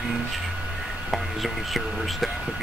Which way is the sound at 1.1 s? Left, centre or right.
Centre.